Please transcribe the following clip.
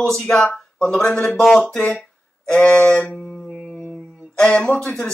Rosica, quando prende le botte. È molto interessante.